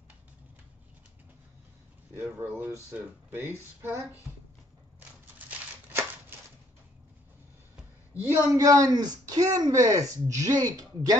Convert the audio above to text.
The ever elusive base pack. Young Guns Canvas, Jake